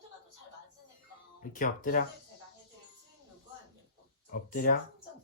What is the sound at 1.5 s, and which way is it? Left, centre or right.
Speech, left.